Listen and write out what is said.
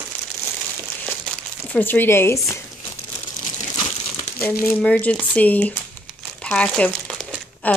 for 3 days. Then the emergency pack of